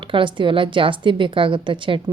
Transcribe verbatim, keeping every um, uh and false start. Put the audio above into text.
ಕಳಿಸ್ತೀವಲ್ಲ, ಜಾಸ್ತಿ ಬೇಕಾಗುತ್ತೆ ಚಟ್ನಿ.